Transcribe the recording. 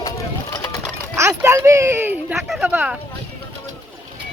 আস্তে আলবি, ধাক্কা খাবা।